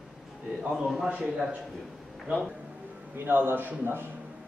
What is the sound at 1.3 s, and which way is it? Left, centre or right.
Speech, centre.